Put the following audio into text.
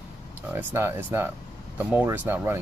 It's not, the motor is not running.